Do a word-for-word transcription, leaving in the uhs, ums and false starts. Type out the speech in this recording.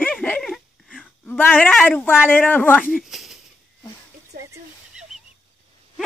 बाख्राहरू पालेर बस्ने।